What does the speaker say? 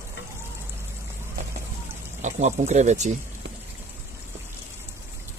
Acum pun creveții.